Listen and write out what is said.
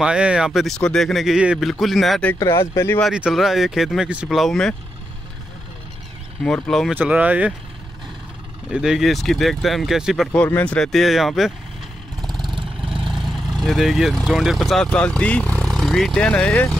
आए हैं यहाँ पे इसको देखने के लिए। बिल्कुल ही नया ट्रैक्टर है, आज पहली बार ही चल रहा है ये खेत में, किसी प्लाऊ में, मोर प्लाऊ में चल रहा है ये। ये देखिए इसकी देखते हैं हम कैसी परफॉर्मेंस रहती है यहाँ पे। ये देखिए John Deere 5050 D V10 है ये।